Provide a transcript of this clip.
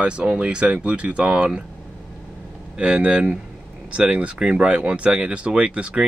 Device only, setting Bluetooth on, and then setting the screen bright 1 second just to wake the screen.